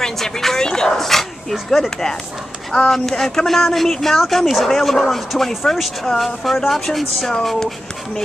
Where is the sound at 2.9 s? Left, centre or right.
Centre.